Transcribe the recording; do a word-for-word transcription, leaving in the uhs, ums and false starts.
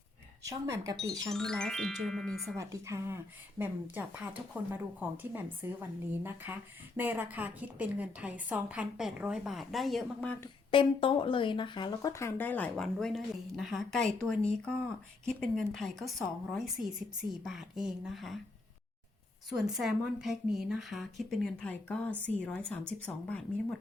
ช่องแหม่มกะปิ Channel Life in Germany สวัสดีค่ะแหม่มจะพาทุกคนมาดูของที่แหม่มซื้อวันนี้นะคะ ในราคาคิดเป็นเงินไทย สองพันแปดร้อย บาทได้เยอะมากๆ เต็มโต๊ะเลยนะคะ แล้วก็ทานได้หลายวันด้วยนะนะคะ ไก่ตัวนี้ก็คิดเป็นเงินไทยก็ สองร้อยสี่สิบสี่ บาทเองนะคะ ส่วนแซลมอนแพ็คนี้นะคะ คิดเป็นเงินไทยก็ สี่ร้อยสามสิบสอง บาท มีทั้งหมด